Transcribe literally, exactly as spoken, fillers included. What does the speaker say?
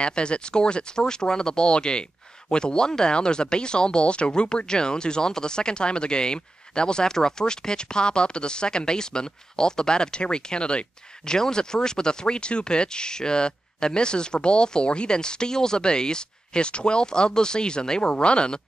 As it scores its first run of the ball game. With one down, there's a base on balls to Rupert Jones, who's on for the second time of the game. That was after a first pitch pop-up to the second baseman off the bat of Terry Kennedy. Jones at first with a three two pitch uh, that misses for ball four. He then steals a base, his twelfth of the season. They were running.